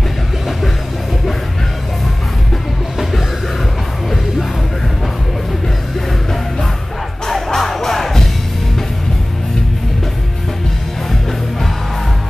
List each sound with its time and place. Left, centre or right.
7.2 s music: centre